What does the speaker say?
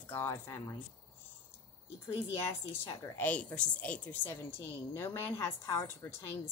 God, family. Ecclesiastes chapter 8, verses 8 through 17. No man has power to retain the